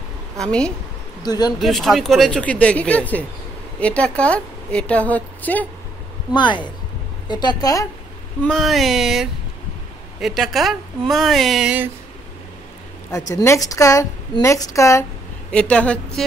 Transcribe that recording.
আমি দুজনকে দুষ্টুমি করেছো কি দেখবে? ঠিক আছে, এটা কার? এটা হচ্ছে মায়ের। এটা কার? মায়ের। এটা কার? মায়ের। আচ্ছা, নেক্সট কার? নেক্সট কার? এটা হচ্ছে।